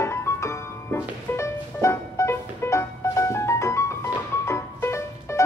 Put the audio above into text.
(no speech)